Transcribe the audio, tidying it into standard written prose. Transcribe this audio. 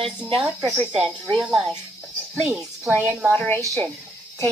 Does not represent real life. Please play in moderation.